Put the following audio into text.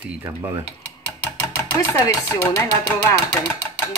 Vabbè. Questa versione la trovate in